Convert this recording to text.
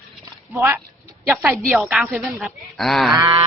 บอกว่าอยากใส่เดี่ยวกลางเซเว่นครับ อ่า